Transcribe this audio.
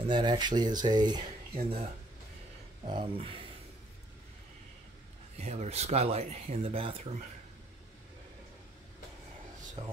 And that actually is they have their skylight in the bathroom. So.